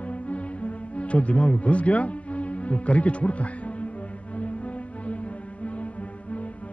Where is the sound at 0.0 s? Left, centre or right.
Left.